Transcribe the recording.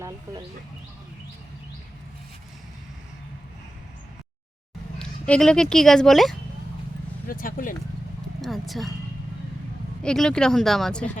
লাল colour. এগুলোকে কি গাছ বলে? ছাকুলেন। আচ্ছা, এগুলো কিরকম দাম আছে?